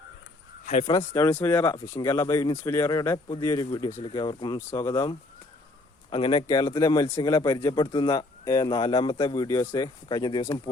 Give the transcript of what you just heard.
Hi friends, ഞാൻ Younis Valiyara, phishing Kerala by Younis വലിയറയുടെ പുതിയൊരു വീഡിയോസിലേക്ക് അവർക്കും സ്വാഗതം. അങ്ങനെ കേരളത്തിലെ മത്സ്യങ്ങളെ പരിചയപ്പെടുത്തുന്ന നാലാമത്തെ വീഡിയോസ് കഴിഞ്ഞ ദിവസം.